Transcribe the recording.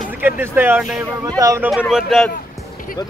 ቅድስት our neighbor፣ በጣም ነው የምንወዳት።